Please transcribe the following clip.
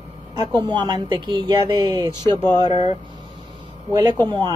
A como a mantequilla de shea butter. Huele como a.